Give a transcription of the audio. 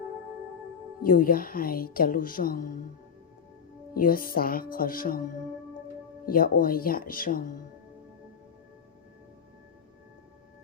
Yus yuav hais cov lus zoo, yuav xav qhov zoo, yuav ua yam zoo.